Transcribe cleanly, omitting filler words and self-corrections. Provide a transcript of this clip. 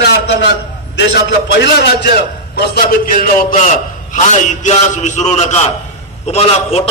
अर्थानं देशातलं पहिलं राज्य प्रस्थापित केलेलं होतं. हा इतिहास विसरू नका. तुम्हाला खोटा.